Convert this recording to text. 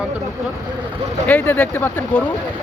অন্তর্ভুক্ত। এই যে দেখতে পাচ্ছেন গরু।